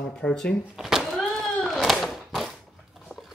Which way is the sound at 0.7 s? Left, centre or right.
Centre.